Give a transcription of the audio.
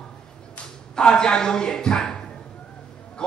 大家有眼看。